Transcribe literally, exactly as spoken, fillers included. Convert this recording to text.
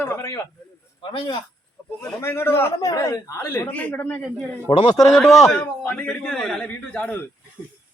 ഉടമസ്ഥർ ഇങ്ങോട്ട് വാ. വീണ്ടും ചാടുന്നത്.